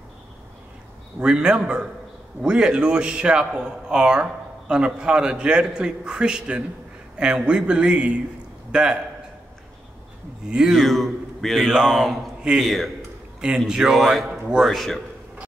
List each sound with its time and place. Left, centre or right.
1.2 s a man's voice: centre
10.5 s a man's voice: centre
10.8 s a man's voice: centre
13.7 s a man's voice: centre